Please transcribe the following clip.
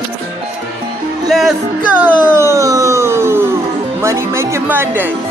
Let's go! Money Making Mondays.